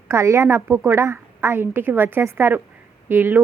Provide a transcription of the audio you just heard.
కళ్యాణ్ అప్పు కూడా ఆ ఇంటికి వచ్చేస్తారు. ఇల్లు.